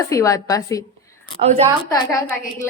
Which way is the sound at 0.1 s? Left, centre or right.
Centre.